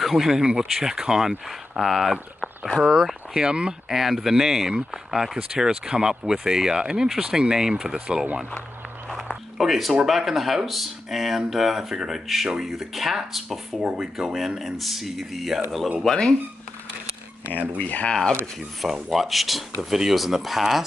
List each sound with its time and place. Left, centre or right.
0.0 s speech: centre
3.3 s speech: centre
3.9 s speech: centre
9.1 s a sound: centre
10.0 s speech: centre
13.7 s speech: centre
14.1 s speech: centre
16.0 s speech: centre
17.5 s speech: left
19.0 s speech: centre